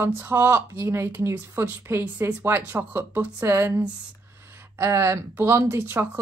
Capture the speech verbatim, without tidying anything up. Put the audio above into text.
On top, you know, you can use fudge pieces, white chocolate buttons, um, blondie chocolate.